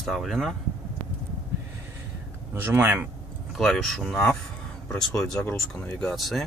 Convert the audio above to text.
Вставлено. Нажимаем клавишу NAV, происходит загрузка навигации.